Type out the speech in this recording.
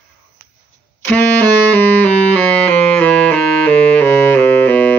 (no speech)